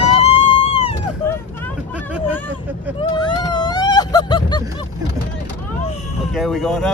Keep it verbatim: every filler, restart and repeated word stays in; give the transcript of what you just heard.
Okay, we going up.